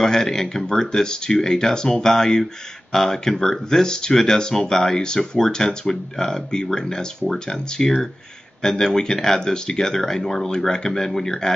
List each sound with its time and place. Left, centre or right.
0.0 s speech: centre
5.0 s speech: centre